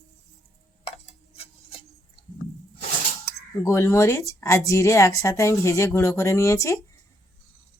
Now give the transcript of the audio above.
গোলমরিচ আর জিরে একসাথে আমি ভেজে গুঁড়ো করে নিয়েছি।